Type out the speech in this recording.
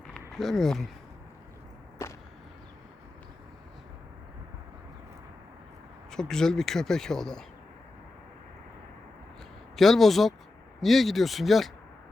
Bilemiyorum. Çok güzel bir köpek o da. Gel Bozok. Niye gidiyorsun? Gel.